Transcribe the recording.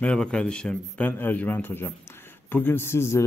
Merhaba kardeşlerim, ben Ercüment Hocam. Bugün sizlere